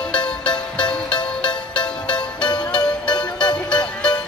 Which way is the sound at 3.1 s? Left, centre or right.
Left.